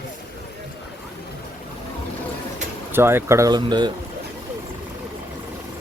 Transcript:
ചായക്കടകളുണ്ട്.